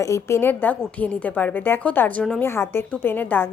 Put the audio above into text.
এই পেনের দাগ উঠিয়ে নিতে পারবে। দেখো, তার জন্য আমি হাতে একটু পেনের দাগ।